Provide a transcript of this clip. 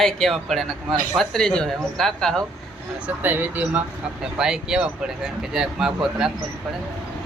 ભાઈ કહેવા પડે, નકર મારો ભત્રીજો છે, હું કાકા હોઉં, પણ છતાંય વિડીયોમાં આપણે ભાઈ કહેવા પડે, કારણ કે જરાક માફોત રાખવો જ પડે.